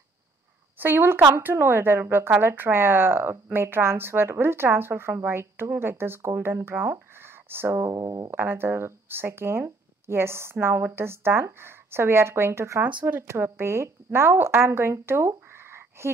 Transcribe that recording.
So you will come to know that the color will transfer from white to like this golden brown. So another second. Yes, now it is done. So we are going to transfer it to a plate. Now I'm going to heat